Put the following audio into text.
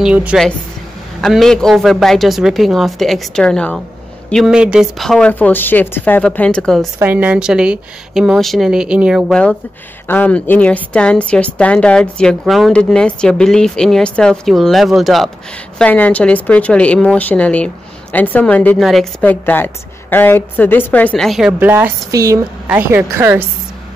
New dress, a makeover by just ripping off the external. You made this powerful shift, Five of Pentacles, financially, emotionally, in your wealth, in your stance, your standards, your groundedness, your belief in yourself. You leveled up financially, spiritually, emotionally. And someone did not expect that. All right. So this person, I hear blaspheme, I hear curse.